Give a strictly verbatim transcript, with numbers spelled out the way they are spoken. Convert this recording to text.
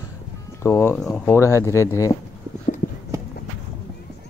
तो हो रहा है धीरे धीरे।